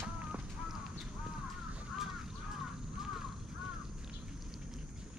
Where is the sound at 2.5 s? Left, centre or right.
Centre.